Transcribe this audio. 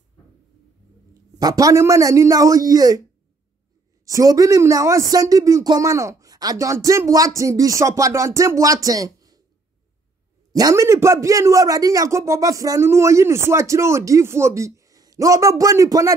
Papa no ma n'ani na hɔ yie. Sɛ obi nim na ɔnsan di bi nkɔma no. Adɔnten Boateng, Bishop Adɔnten Boateng. Nyame nipa bie ne Awurade Nyankopɔn bɛfrɛ no na ɔyi ne so akyerɛ odiyifoɔ bi na ɔbɛbɔ nipa no.